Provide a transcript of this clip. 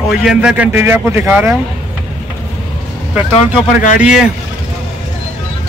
और ये अंदर का इंटीरियर आपको दिखा रहे हैं। पेट्रोल के ऊपर गाड़ी है।